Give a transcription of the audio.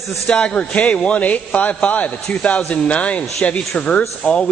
This is Stock K1855, a 2009 Chevy Traverse, all-wheel.